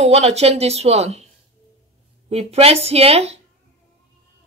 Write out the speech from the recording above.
We want to change this one. We press here.